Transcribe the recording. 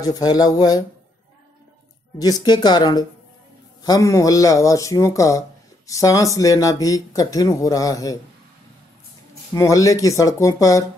फैला हुआ है, जिसके कारण हम मोहल्ला वासियों का सांस लेना भी कठिन हो रहा है। मोहल्ले की सड़कों पर।